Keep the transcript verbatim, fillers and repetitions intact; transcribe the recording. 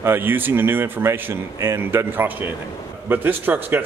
uh, using the new information, and doesn't cost you anything. But this truck's got